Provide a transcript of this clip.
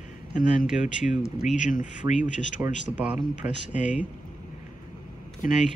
And then go to region free, which is towards the bottom, press A. And now you can